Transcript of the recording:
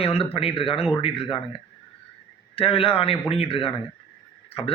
வந்து பண்ணிகிட்டு இருக்கானுங்க, உருட்டிகிட்டு இருக்கானுங்க, தேவையில்லாத ஆணையை பிடுங்கிட்டு இருக்கானுங்க. அப்படி.